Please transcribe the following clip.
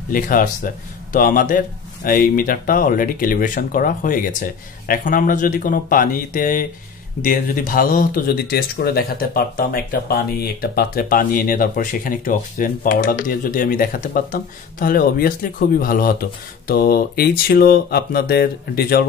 লেখা আসছে। তো আমাদের এই মিটারটা অলরেডি ক্যালিব্রেশন করা হয়ে গেছে। এখন আমরা যদি কোনো পানিতে দিয়ে যদি ভালো হতো, যদি টেস্ট করে দেখাতে পারতাম, একটা পাত্রে পানি এনে তারপর সেখানে একটু অক্সিজেন পাউডার দিয়ে যদি আমি দেখাতে পারতাম, তাহলে অবভিয়াসলি খুবই ভালো হতো। তো এই ছিল আপনাদের ডিজলভ।